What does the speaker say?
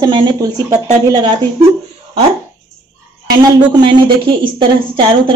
मैंने तुलसी पत्ता भी लगा दी हूँ और फाइनल लुक मैंने देखिए इस तरह से चारों तरफ।